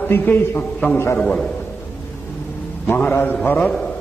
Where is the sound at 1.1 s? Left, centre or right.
Centre.